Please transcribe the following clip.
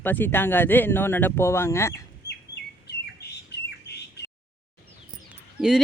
பசி தாங்காது, இன்னொரு நட போவாங்க. இதுலேயும்.